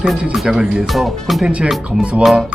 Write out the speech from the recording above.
콘텐츠 제작을 위해서 콘텐츠의 검수와